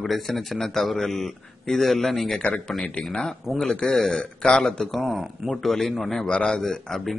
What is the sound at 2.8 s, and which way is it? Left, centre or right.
Speech, left.